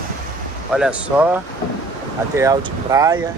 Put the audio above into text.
Olha só, material de praia.